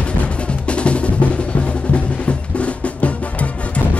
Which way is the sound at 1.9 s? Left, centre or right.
Left.